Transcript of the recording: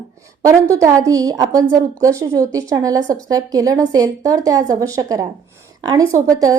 परंतु त्याआधी आपण जर उत्कर्ष ज्योतिष चॅनलला सबस्क्राईब केलं नसेल तर ते आज अवश्य करा आणि सोबतच.